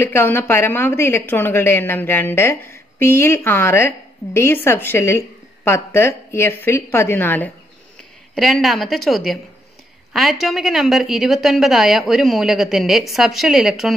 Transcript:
ഉൾക്കൊള്ളിക്കാവുന്ന പരമാവധി ഇലക്ട്രോണുകളുടെ എണ്ണം 2, പിയിൽ 6, ഡി സബ്ഷെല്ലിൽ 10, എഫിൽ 14. രണ്ടാമത്തെ ചോദ്യം, ആറ്റോമിക നമ്പർ 29 ഒരു മൂലകത്തിന്റെ സബ്ഷെൽ ഇലക്ട്രോൺ